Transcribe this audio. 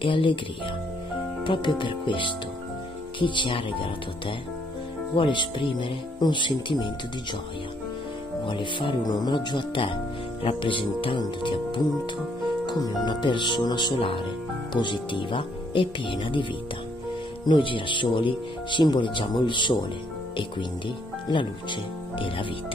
E allegria. Proprio per questo chi ci ha regalato te vuole esprimere un sentimento di gioia, vuole fare un omaggio a te, rappresentandoti appunto come una persona solare, positiva e piena di vita. Noi girasoli simboleggiamo il sole e quindi la luce e la vita.